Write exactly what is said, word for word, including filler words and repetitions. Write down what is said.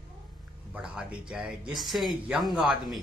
बढ़ा दी जाए, जिससे यंग आदमी।